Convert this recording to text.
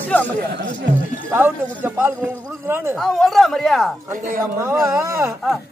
சாப்பிட்டு குடிச்ச பால் உங்களுக்கு கொடுக்குறான்னு சொல்றா மரியா. அந்த என் மாவன்.